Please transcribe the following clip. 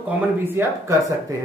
Common BC आप कर सकते हैं।